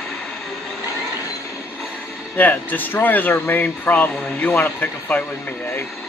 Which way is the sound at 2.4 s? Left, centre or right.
Left.